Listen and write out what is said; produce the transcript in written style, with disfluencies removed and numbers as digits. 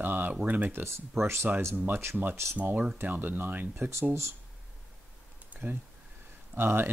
We're going to make this brush size much, much smaller, down to 9 pixels. Okay. And